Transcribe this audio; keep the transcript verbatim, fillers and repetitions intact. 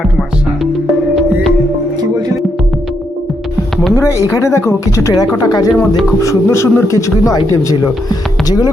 আট মাস। এ, কি বলছিলি? বন্ধুরা, এখানে দেখো কিছু টেরাকোটা কাজের মধ্যে খুব সুন্দর সুন্দর কিছু কিন্তু আইটেম ছিল, যেগুলো।